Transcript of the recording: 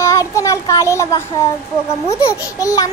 அடுத்த நாள் காலையில் போகும்போது எல்லாமே.